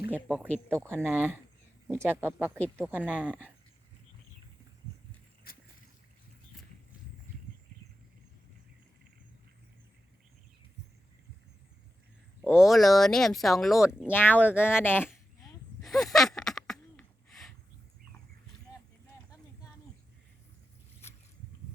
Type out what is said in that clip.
เดี๋ยวปอขิดตกคะนา ฮู้จักก่อ ปอขิดตกคะนา โอ้ เหลอนี่แหมสองโลดยาวเลยก็แน่